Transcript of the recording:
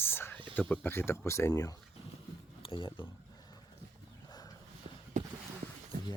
Ito po, pakita ko po sa inyo. Ayan o. Ayan.